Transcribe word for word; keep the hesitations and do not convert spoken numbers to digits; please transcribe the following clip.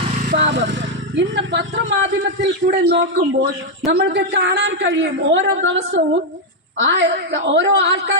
പാപം. ഇന്ന് പത്രമാധ്യമത്തിൽ കൂടെ നോക്കുമ്പോൾ നമ്മൾക്ക് കാണാൻ കഴിയും, ഓരോ ദിവസവും ആ ഓരോ ആൾക്കാർ.